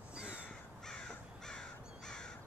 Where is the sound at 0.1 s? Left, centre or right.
Centre.